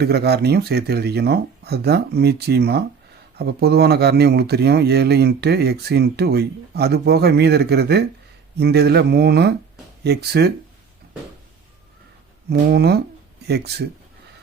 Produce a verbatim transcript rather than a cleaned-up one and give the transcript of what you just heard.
இருக்கிற காரணியும் சேர்த்து எழுதிக்கணும். அதுதான் மீச்சிமா. அப்போ பொதுவான காரணி உங்களுக்கு தெரியும், ஏழு into X into Y. அது போக மீதம் இருக்கிறது இந்த இதில் மூணு எக்ஸு, மூணு எக்ஸு.